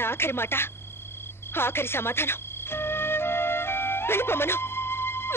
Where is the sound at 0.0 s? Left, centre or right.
Left.